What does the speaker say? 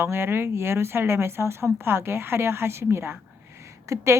영예를 예루살렘에서 선포하게 하려 하심이라. 그때.